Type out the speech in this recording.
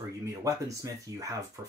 Or you meet a weaponsmith, you have